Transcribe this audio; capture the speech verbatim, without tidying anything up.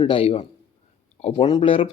ഡൈവാണ്. Opponent player.